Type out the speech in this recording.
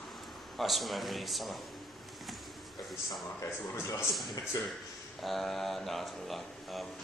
I swim every summer. Every summer, okay, so when was the last time you went swimming? No, I don't lie.